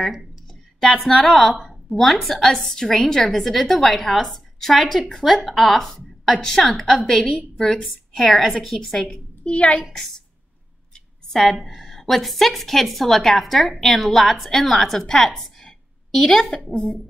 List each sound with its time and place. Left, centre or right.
0.7 s a woman's voice: centre
7.5 s a woman's voice: centre
8.1 s a woman's voice: centre
9.0 s a woman's voice: left
9.9 s a woman's voice: centre
11.6 s a woman's voice: centre